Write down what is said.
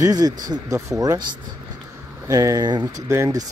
Visit the forest and then